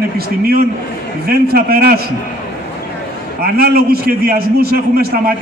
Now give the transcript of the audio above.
Πανεπιστημίων δεν θα περάσουν. Ανάλογους σχεδιασμούς έχουμε σταματήσει.